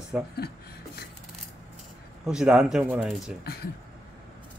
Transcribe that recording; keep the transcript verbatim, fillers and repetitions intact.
혹시 나한테 온 건 아니지?